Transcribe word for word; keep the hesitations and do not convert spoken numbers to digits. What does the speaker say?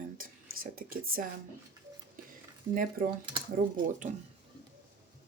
Все-таки це не про роботу.